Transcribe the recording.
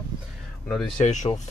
On a le siège chauffe.